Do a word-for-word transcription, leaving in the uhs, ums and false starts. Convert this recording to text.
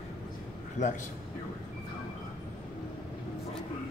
Relax.